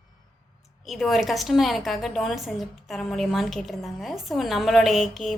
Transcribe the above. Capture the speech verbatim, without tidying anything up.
இது ஒரு கஸ்டமர் எனக்காக டோனட் செஞ்சு தர முடியுமான்னு கேட்டிருந்தாங்க. ஸோ நம்மளோட ஏகே.